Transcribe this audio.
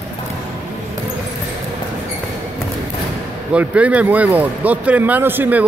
Golpeo y me muevo. Dos, tres manos y me voy.